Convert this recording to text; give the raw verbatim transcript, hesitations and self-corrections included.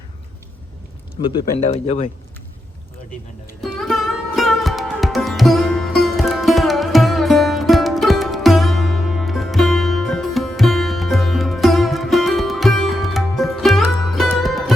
બે બે પેંડા આવી જાવ ભાઈ. અઢી પેંડા.